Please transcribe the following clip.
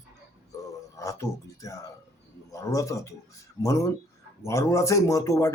राहतो, म्हणजे त्या वारुळात राहतो. म्हणून वारुळाचंही महत्त्व वाढलं.